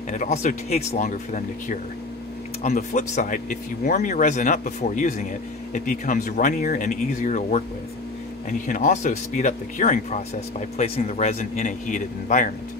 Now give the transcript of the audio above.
And it also takes longer for them to cure. On the flip side, if you warm your resin up before using it, it becomes runnier and easier to work with. And you can also speed up the curing process by placing the resin in a heated environment.